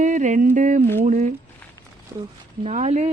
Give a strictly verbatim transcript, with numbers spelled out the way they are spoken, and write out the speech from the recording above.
ரெண்டு, மூணு, நாலு.